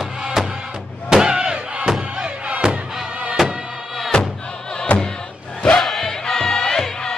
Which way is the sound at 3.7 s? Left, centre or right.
Centre.